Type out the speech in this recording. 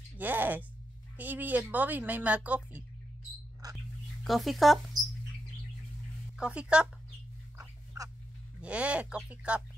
Yes. Phoebe and Bobby made my coffee. Coffee cup. Coffee cup. Yeah, coffee cup.